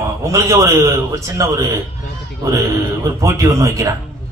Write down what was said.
உங்களுக்கே ஒரு சின்ன ஒரு ஒரு ஒரு போட்டி ஒன்று வைக்கிறேன்.